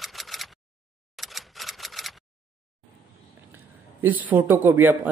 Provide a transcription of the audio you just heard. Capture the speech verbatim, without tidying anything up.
इस फोटो को भी आप।